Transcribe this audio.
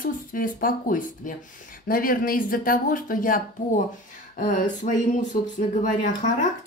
Отсутствие спокойствия. Наверное, из-за того, что я по своему, собственно говоря, характеру.